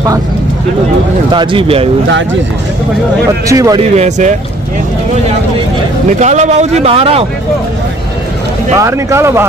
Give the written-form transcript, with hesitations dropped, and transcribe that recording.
5 kilo दूध है। ताजी भी आई हुई। ताजी जी। अच्छी बड़ी भैंस है। निकालो बाबूजी, बाहर आओ, बाहर निकालो, बाहर।